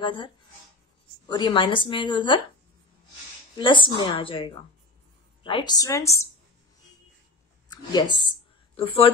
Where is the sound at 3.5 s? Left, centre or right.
Centre.